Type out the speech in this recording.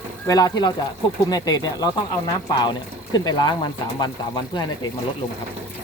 เวลาที่เราจะควบคุมไนเตรตเนี่ยเราต้องเอาน้ำเปล่าเนี่ยขึ้นไปล้างมัน3วัน3วันเพื่อให้ไนเตรตมันลดลงครับ